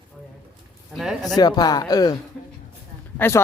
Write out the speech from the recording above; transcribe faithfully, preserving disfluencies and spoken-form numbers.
อันไหนอันไหน เสื้อผ้าเออ ไอ้สอน